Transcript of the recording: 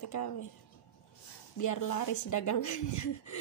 TKW biar laris dagangannya.